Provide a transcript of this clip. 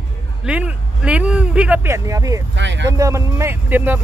ลิ้นพี่ก็เปลี่ยนเนี่ยพี่ ใช่ครับ เดิมๆมันไม่เดิมๆ